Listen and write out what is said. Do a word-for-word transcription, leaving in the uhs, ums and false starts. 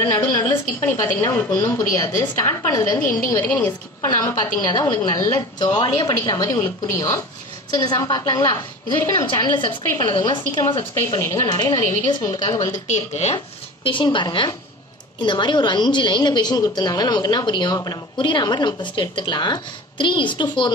நடுவில் நடுவில் ஸ்கிப் பண்ணி பார்த்தீங்கன்னா உங்களுக்கு ஒன்றும் புரியாது. ஸ்டார்ட் பண்ணதுலேருந்து எண்டிங் வரைக்கும் நீங்கள் ஸ்கிப் பண்ணாமல் பார்த்தீங்கன்னா தான் உங்களுக்கு நல்லா ஜாலியாக படிக்கிற மாதிரி உங்களுக்கு புரியும். ஸோ இந்த சம் பார்க்கலாங்களா? இது வரைக்கும் நம்ம சேனலை சப்ஸ்கிரைப் பண்ணாதவங்களாம் சீக்கிரமாக சப்ஸ்கிரைப் பண்ணிடுங்க. நிறைய நிறைய வீடியோஸ் உங்களுக்காக வந்துகிட்டே இருக்கு. கொஷின் பாருங்க. இந்த மாதிரி ஒரு அஞ்சு லைனில் கொஷின் கொடுத்துருந்தாங்கன்னா நமக்கு என்ன புரியும்? அப்போ நம்ம புரியுற மாதிரி நம்ம ஃபர்ஸ்ட் எடுத்துக்கலாம். Three is to four.